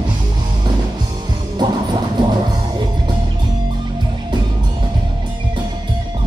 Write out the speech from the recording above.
(no speech)